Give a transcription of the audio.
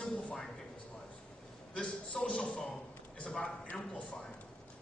Simplifying people's lives. This social phone is about amplifying.